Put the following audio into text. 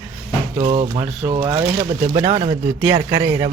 તો માણસો આવે છે બધે બનાવવાના, બધું તૈયાર કરે.